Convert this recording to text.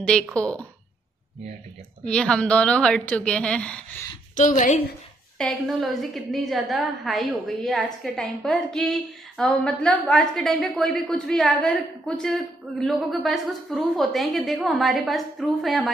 देखो ये हम दोनों हट चुके हैं। तो गाइस टेक्नोलॉजी कितनी ज़्यादा हाई हो गई है आज के टाइम पर कि मतलब आज के टाइम पे कोई भी कुछ भी, अगर कुछ लोगों के पास कुछ प्रूफ होते हैं कि देखो हमारे पास प्रूफ है, हमारे।